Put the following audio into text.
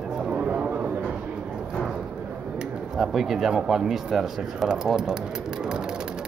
Ah, poi chiediamo qua al mister se ci fa la foto.